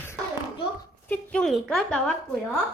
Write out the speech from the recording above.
왼쪽 색종이가 나왔고요.